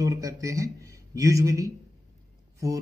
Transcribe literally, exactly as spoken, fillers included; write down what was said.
करते हैं। Usually four.